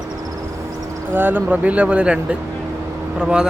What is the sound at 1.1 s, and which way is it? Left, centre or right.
A man's voice, right.